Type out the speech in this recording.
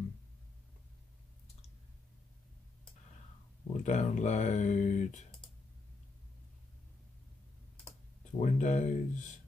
We'll download to Windows.